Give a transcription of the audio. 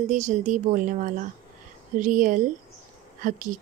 जल्दी जल्दी बोलने वाला। रियल, हकीकत।